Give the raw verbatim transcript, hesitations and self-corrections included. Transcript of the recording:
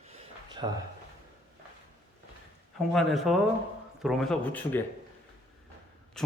자, 현관에서 들어오면서 우측에.